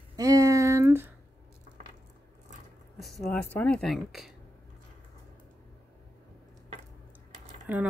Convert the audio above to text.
And this is the last one, I think. I don't know.